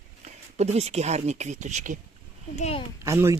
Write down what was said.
Подивись, які гарні квіточки. Де? А ну.